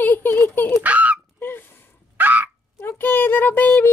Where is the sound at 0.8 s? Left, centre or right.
Right.